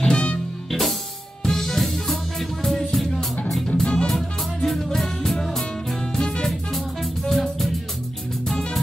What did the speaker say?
Baby, tell me where did you go? I wanna find you to let you know. This getting song is just for you.